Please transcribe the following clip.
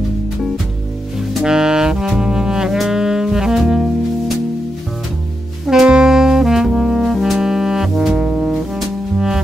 (no speech)